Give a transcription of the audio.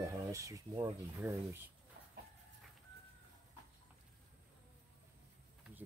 The house. There's more of them here. There's a